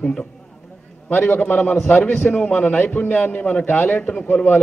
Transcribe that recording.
ఉంటాం. మరి ఒక మన సర్వీసును, మన నైపుణ్యాన్ని, మన టాలెంట్ను కొలవాలి.